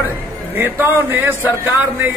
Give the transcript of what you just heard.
नेताओं ने, सरकार ने।